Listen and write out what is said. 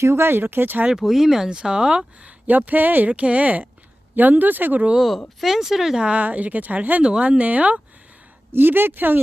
View가 이렇게 잘 보이면서 옆에 이렇게 연두색으로 펜스를 다 이렇게 잘 해 놓았네요. 200평.